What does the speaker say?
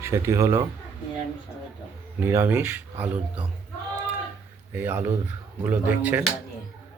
সেটি হলো নিরামিষ আলুর দম। এই আলুগুলো দেখছেন।